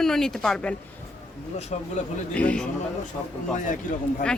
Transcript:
নিতে পারবেন। সবগুলো খুলে দিবেন, সব একই রকম।